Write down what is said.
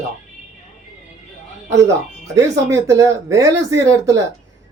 அதுதான். அதே சமயத்தில் வேலை செய்கிற இடத்துல